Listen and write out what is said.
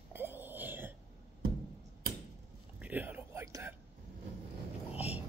Yeah, I don't like that. Oh.